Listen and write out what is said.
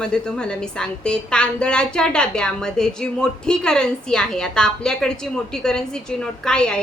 मध्ये तुम्हाला मी सांगते, तांदळाच्या डब्यामध्ये जी मोठी करन्सी आहे, आता आपल्याकडची मोठी करन्सीची नोट काय आहे?